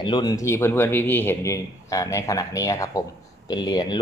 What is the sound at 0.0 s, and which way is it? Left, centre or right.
Speech, centre.